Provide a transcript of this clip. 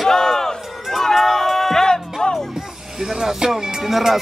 2, 1, ¡tiempo! Tiene razón, tiene razón.